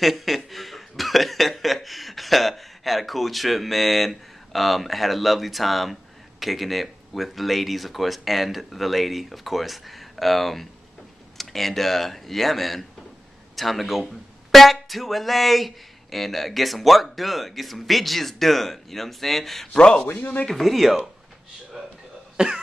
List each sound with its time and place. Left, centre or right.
0.0 s speech: centre
19.7 s speech: left
20.2 s speech: left
20.4 s speech: centre
21.8 s a sound: centre
22.4 s cough: centre